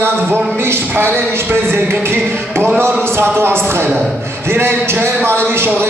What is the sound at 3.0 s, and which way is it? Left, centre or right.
Speech, right.